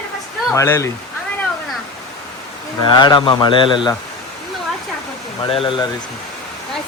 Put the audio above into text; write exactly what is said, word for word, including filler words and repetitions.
ಮಳೆಲಿ. ಆಮೇಲೆ ಹೋಗೋಣ. ಬೇಡಮ್ಮ ಮಳೆಯಲ್ಲೆಲ್ಲ. ಇನ್ನು ವಾಚ್ ಹಾಕೋತೀನಿ. ಮಳೆಯಲ್ಲೆಲ್ಲ ರಿಸ್ಕ್.